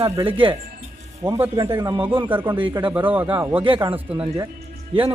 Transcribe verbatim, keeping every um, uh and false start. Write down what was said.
ಬೆಳಿಗ್ಗೆ ಒಂಬತ್ತು ಗಂಟೆಗೆ ನಮ್ಮ ಮಗುನ ಕರ್ಕೊಂಡು ಈ ಕಡೆ ಬರೋವಾಗ ಹೊಗೆ ಕಾಣಿಸ್ತು ನನಗೆ. ಏನು.